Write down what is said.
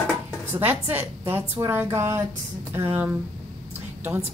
So that's it. That's what I got. Don't